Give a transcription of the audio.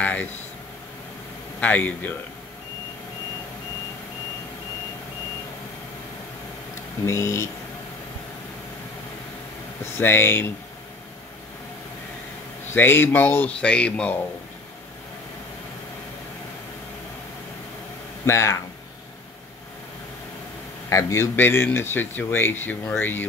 Guys, how you doing? Me, same, same old, same old. Now, have you been in a situation where you